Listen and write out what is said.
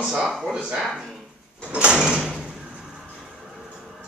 Up? What does that mean?